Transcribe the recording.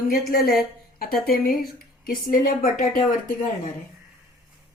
घेतलेले आहेत. आता ते मी किसलेल्या बटाट्यावरती घालणार आहे.